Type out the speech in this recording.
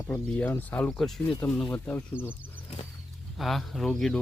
આપણે બિયારણ ચાલુ કરશું ને તમને બતાવશું. તો આ રોગી.